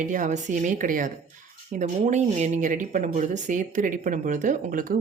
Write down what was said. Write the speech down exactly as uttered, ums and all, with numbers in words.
வேண்டிய அவசியமே கிடையாது. இந்த மூணையும் நீங்கள் ரெடி பண்ணும்பொழுது, சேர்த்து ரெடி பண்ணும்பொழுது உங்களுக்கு.